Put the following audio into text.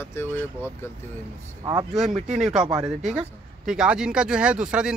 हुए बहुत गलती हुई मुझसे। आप जो है मिट्टी नहीं उठा पा रहे थे, ठीक है, ठीक है। आज इनका जो है दूसरा दिन।